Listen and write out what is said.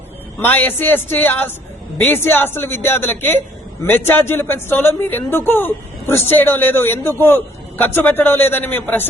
మా SC ST BC hostel విద్యార్థులకి mess ఛార్జీలు పెంచడంలో మీరు ఎందుకు కృషి చేయడం లేదు, ఎందుకు ఖర్చు పెట్టడం లేదని మేము ప్రశ్న.